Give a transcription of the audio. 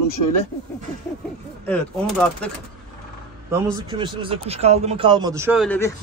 Şöyle. Evet, onu da attık. Damızlık kümesimizde kuş kaldı mı kalmadı. Şöyle bir.